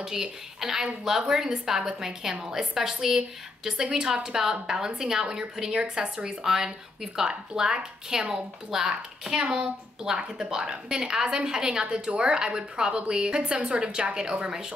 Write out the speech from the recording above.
And I love wearing this bag with my camel, especially just like we talked about, balancing out when you're putting your accessories on. We've got black, camel, black, camel, black at the bottom. And as I'm heading out the door, I would probably put some sort of jacket over my shoulder.